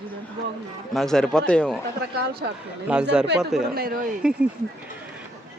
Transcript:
నాకు సరిపోతాయేమో. రకరకాల షార్ట్లు. నాకు సరిపోతాయి. ఉన్నాయి రోయ్.